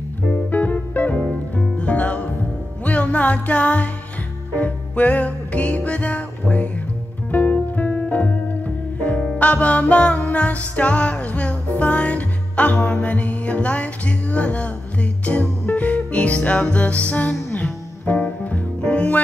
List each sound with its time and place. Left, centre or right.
0.5 s music: left